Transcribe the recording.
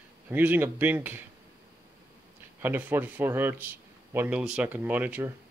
I'm using a Binc 144 Hz 1 millisecond monitor.